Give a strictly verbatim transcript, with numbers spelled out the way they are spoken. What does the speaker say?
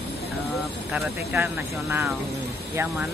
Eh, karateka nasional yang mana.